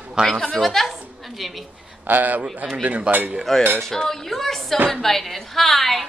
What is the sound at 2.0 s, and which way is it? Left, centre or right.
Speech, right.